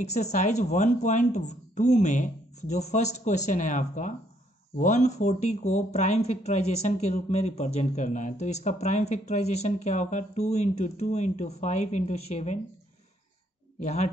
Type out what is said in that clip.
Exercise 1.2 में जो first question है आपका 140 को प्राइम फैक्टराइजेशन के रूप में रिप्रेजेंट करना है। तो इसका प्राइम फैक्टराइजेशन क्या होगा, 2 into 2 into 5 into 7, यहाँ।